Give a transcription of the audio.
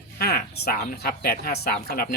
53นะครับ853สำหรับ